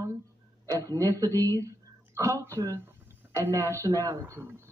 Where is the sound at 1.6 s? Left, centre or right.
Right.